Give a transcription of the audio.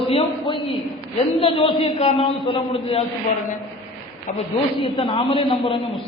ஜோசியம் பொய். எந்த ஜோசியக்காரனாவது சொல்ல முடிஞ்சு யோசிச்சு பாருங்க. அப்ப ஜோசியத்தை நாமளே நம்புறோங்க.